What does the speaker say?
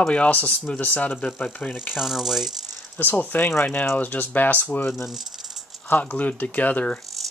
Probably also smooth this out a bit by putting a counterweight. This whole thing right now is just basswood and then hot glued together.